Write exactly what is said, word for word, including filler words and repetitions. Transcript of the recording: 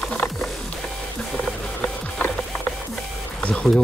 Захуел.